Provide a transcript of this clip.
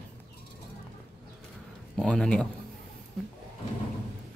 Mao na ni oh.